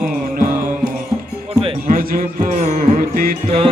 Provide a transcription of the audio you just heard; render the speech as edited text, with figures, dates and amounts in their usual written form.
নমো। ভজ পতিত।